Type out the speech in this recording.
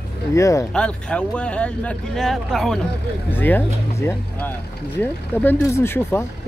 ياه. ها القهوة، ها الماكلة، الطاحونه. مزيان مزيان. مزيان. دابا ندوز نشوفها.